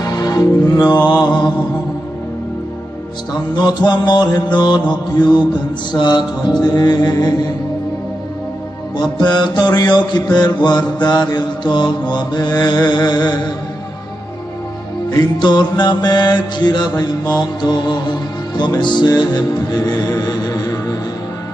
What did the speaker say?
No, stando tuo amore non ho più pensato a te. Ho aperto gli occhi per guardare intorno a me. E intorno a me girava il mondo come sempre.